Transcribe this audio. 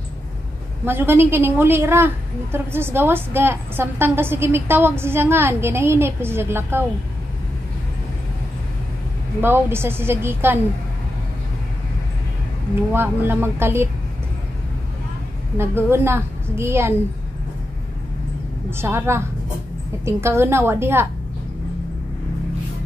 Madyo ganing kining uli ra. Dito ra sa gawas ga samtang kasi gimigtawag si Jangan ginahinay pa siya lakaw. Bawog di sa siya gikan. Nuwa man lang magkalit. Naguuna sigiyan. Sara. Iting kauna wa diha.